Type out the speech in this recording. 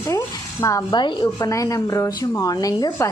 అంటే మా అబ్బాయి ఉపనయనం రోజు మార్నింగ్.